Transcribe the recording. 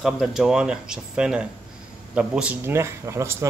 ثقبنا الجوانح وشفينا دبوس الجنح، رح نغسلهم.